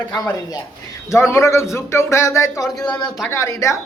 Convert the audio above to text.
খামারিরা যখন মনে করেন ঝুঁকটা উঠায় দেয় তখন কিন্তু আমি আর থাকা আর এটা।